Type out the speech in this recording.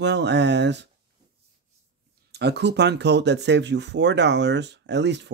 Well as a coupon code that saves you $4, at least